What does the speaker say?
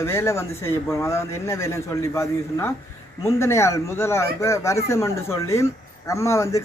வேலை வந்து செய்ய போகிறோம். அதாவது வந்து என்ன வேலைன்னு சொல்லி பார்த்தீங்கன்னு சொன்னால், முந்தின நாள் முதலாக இப்போ வருஷம் என்று சொல்லி அம்மா வந்து.